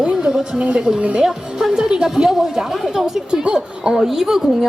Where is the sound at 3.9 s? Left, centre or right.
Centre.